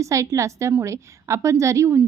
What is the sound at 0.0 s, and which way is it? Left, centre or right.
A woman's voice, right.